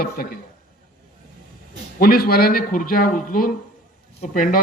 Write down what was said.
जप्त केला. पोलीसवाल्यांनी खुर्च्या उचलून तो पेंडॉल.